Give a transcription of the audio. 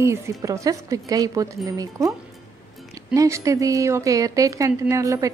Easy process, క్విక్గా అయిపోతుంది మీకు. నెక్స్ట్ ఇది ఒక ఎయిర్ టైట్ కంటైనర్లో.